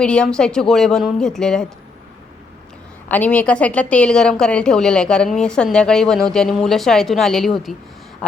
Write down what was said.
Medium साईजचे गोळे बनवून घेतलेले आहेत. आणि मी एका साईडला तेल गरम करायला ठेवलेलं आहे, कारण मी हे संध्याकाळी बनवते आणि मुलं शाळेतून आलेली होती.